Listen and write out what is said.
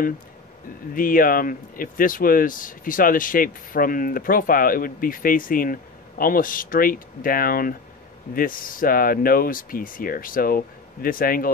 If you saw this shape from the profile, it would be facing almost straight down this nose piece here. So this angle